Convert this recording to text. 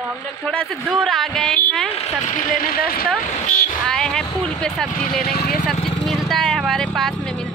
हम लोग थोड़ा सा दूर आ गए हैं सब्जी लेने दोस्तों, आए हैं पुल पे सब्जी लेने के लिए। सब्जी मिलता है हमारे पास में मिलता।